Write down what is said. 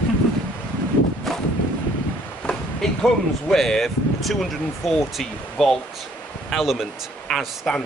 It comes with a 240 volt element as standard.